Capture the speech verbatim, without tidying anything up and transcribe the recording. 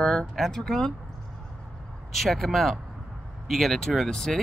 Anthrocon, check them out. You get a tour of the city.